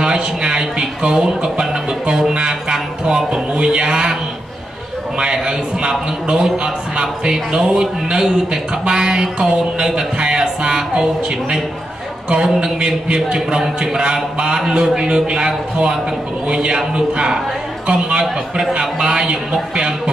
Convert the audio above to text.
ហើយឆ្ងាយពីកូន ក៏ប៉ុន្តែបើកូនណាកាន់ធម៌6យ៉ាង ម៉ែឪស្លាប់នឹងដូចអត់ស្លាប់ទេ ដូចនៅតែក្បែរកូន នៅតែថែអាសាកូនជានិច្ច កូននឹងមានភាពចម្រុងចម្រើនបាន។ លោកលើកឡើងធម៌ទាំង6យ៉ាងនោះថា កុំឲ្យប្រព្រឹត្តអបាយមុខទាំង